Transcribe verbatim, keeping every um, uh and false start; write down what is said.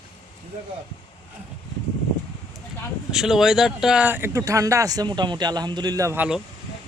আসলে ওয়েদারটা একটু ঠান্ডা আছে মোটামুটি, আলহামদুলিল্লাহ ভালো।